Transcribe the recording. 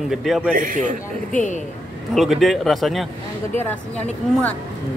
Gede apa yang kecil? Yang gede. Kalau gede rasanya? Yang gede rasanya nikmat.